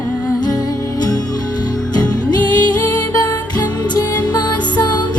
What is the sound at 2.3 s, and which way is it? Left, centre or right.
Music, left.